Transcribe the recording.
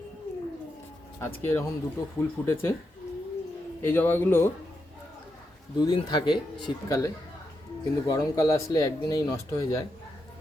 আজকে এরকম দুটো ফুল ফুটেছে। এই জবাগুলো দুদিন থাকে শীতকালে, কিন্তু গরমকাল আসলে একদিনেই নষ্ট হয়ে যায়।